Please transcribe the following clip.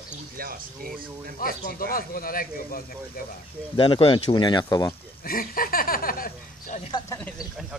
Úgy le, az kész. Nem Azt mondom, az volna a legjobb, az neki bevág. De ennek olyan csúnya nyaka van. Sanyát, ne nézzék a.